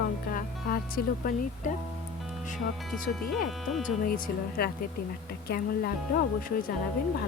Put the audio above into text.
লঙ্কা আর ছিল পনিরটা, সব কিছু দিয়ে একদম জমে গেছিলো রাতের ডিনারটা। কেমন লাগলো অবশ্যই জানাবেন। ভালো।